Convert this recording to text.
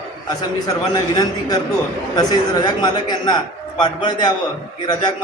असं मी सर्वांना विनंती करतो. तसेच रजाक मालक यांना पाठबळ द्यावं की रजाक.